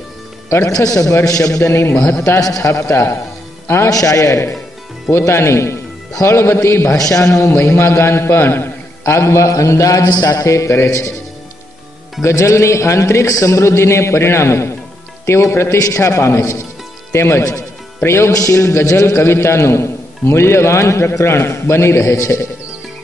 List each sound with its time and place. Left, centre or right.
0.5 s a man's voice: left
0.7 s a man's voice: left
2.0 s a man's voice: centre
2.2 s a man's voice: left
3.9 s a man's voice: left
7.0 s a man's voice: left
7.4 s a man's voice: left
10.0 s music: left
10.4 s a man's voice: left
12.2 s a man's voice: left
18.3 s a man's voice: left